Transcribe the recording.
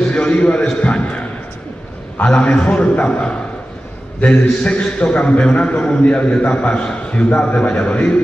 De Oliva de España, a la mejor tapa del sexto Campeonato Mundial de Tapas Ciudad de Valladolid.